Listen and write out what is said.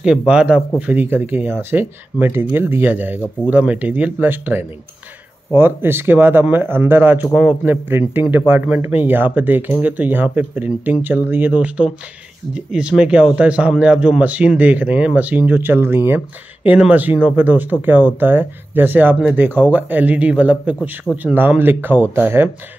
उसके बाद आपको फ्री करके यहाँ से मटेरियल दिया जाएगा, पूरा material plus training. और इसके बाद अब मैं अंदर आ चुका हूँ अपने प्रिंटिंग डिपार्टमेंट में। यहाँ पे देखेंगे तो यहाँ पे प्रिंटिंग चल रही है दोस्तों। इसमें क्या होता है, सामने आप जो मशीन देख रहे हैं, मशीन जो चल रही है, इन मशीनों पे दोस्तों क्या होता है, जैसे आपने देखा होगा एलईडी बल्ब पे कुछ कुछ नाम लिखा होता है।